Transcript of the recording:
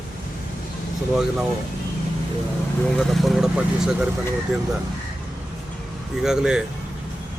ಸಲುವಾಗಿ ನಾವು ದಿವಂಗತ ಅಪ್ಪನಗೌಡ ಪಾಟೀಲ್ ಸಹಕಾರಿ ಪ್ಯಾನಲ್ ವತಿಯಿಂದ ಈಗಾಗಲೇ.